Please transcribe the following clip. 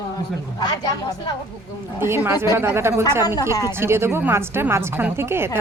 দিয়ে মাছওয়ালা দাদাটা বলছে আমি কি একটু ছিঁড়ে দেবো মাছটা মাঝখান থেকে?